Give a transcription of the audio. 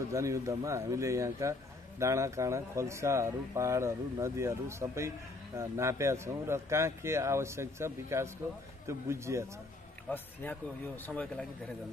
जनयुद्धमा हामीले यहाँका डाँडा काँडा, खोल्साहरू, पहाडहरू, नदीहरू सबै नापेका छौँ र कहाँ के आवश्यक छ विकासको त्यो बुझिया छ। हस्, यहाँको यो समयको लागि धेरै धन्यवाद।